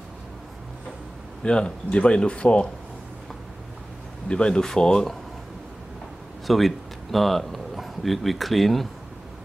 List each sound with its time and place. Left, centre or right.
1.4 s speech: centre
4.3 s speech: centre
6.4 s speech: centre